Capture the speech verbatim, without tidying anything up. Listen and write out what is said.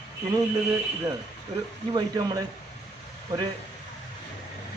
ഇനിയുള്ളത് ഇതാണ് ഒരു ഈ വൈറ്റ് നമ്മൾ ഒരു.